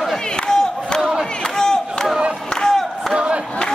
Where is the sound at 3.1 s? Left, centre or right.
Right.